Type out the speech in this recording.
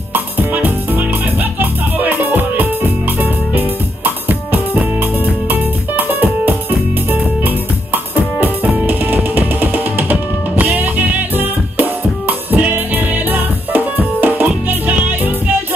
My backups are already worried. Dieu est là, Dieu est là. Où que j'aille, où que je